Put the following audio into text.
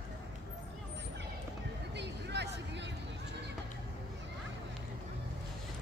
Это игра, серьезно, ничего не.